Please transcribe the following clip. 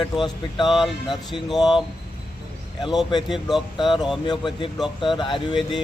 Hospital, nursing home, allopathic doctor, homeopathic doctor, Ayurvedic.